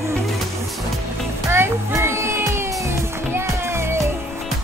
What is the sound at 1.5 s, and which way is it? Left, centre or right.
Music, right.